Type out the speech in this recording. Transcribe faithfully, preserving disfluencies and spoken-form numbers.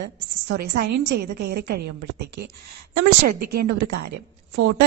Sorry sign in ചെയ്ത് കയറി കഴിയുമ്പോഴത്തേക്ക് നമ്മൾ ശ്രദ്ധിക്കേണ്ട ഒരു കാര്യം, ഫോട്ടോ.